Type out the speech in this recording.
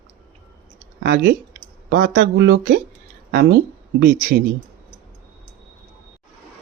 আগে পাতাগুলোকে আমি বেছে নিই।